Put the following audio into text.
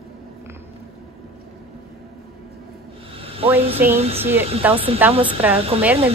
Oi, gente! Então sentamos para comer na